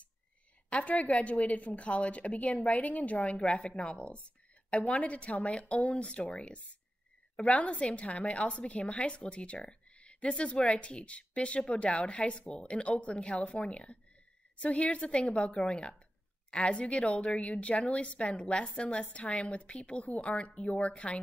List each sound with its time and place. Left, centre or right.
0.7 s a woman's voice: left